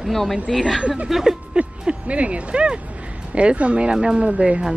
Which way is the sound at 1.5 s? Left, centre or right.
Right.